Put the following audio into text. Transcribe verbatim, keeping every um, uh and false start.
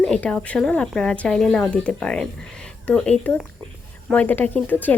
এটা অপশনাল, আপনারা চাইলে নাও দিতে পারেন। তো এই তো ময়দাটা কিন্তু।